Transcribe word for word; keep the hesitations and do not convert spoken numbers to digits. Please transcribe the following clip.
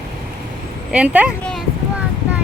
ಎಂತ?